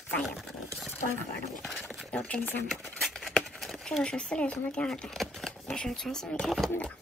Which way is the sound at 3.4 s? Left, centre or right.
Centre.